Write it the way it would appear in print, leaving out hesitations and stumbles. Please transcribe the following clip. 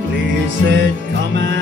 He said, come.